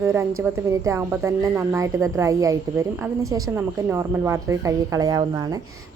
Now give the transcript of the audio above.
ഒരു 5-10 മിനിറ്റ് ആകുമ്പോൾ തന്നെ നന്നായിട്ടിത് ഡ്രൈ ആയിട്ട് വരും. അതിനുശേഷം നമുക്ക് നോർമൽ വാട്ടറിൽ കഴുകി കളയാവുന്നതാണ്.